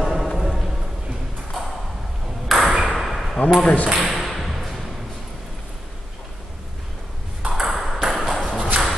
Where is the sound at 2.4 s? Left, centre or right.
Centre.